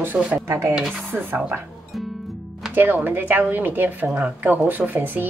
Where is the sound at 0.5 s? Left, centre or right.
Right.